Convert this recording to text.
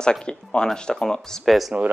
さっきお話したこのスペースの裏。